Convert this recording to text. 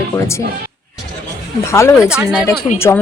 করেছে। ভালো হয়েছিল না, এটা খুব।